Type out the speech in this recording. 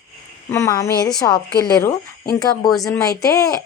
మా మామయ్య అయితే షాప్కి వెళ్ళారు. ఇంకా భోజనం అయితే.